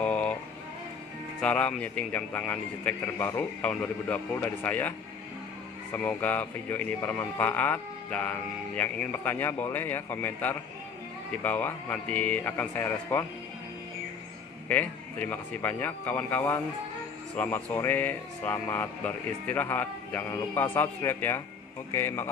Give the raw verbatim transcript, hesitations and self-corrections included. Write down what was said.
Cara menyeting jam tangan Digitec terbaru tahun dua ribu dua puluh dari saya. Semoga video ini bermanfaat, dan yang ingin bertanya boleh ya komentar di bawah, nanti akan saya respon. Oke, terima kasih banyak kawan-kawan. Selamat sore, selamat beristirahat. Jangan lupa subscribe ya. Oke, makasih.